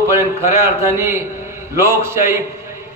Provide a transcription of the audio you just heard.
तोपर्यंत खऱ्या अर्थाने लोकशाही.